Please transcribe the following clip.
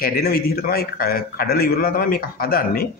කැඩෙන විදිහට තමයි කඩලා ඉවරලා තමයි මේක හදන්නේ.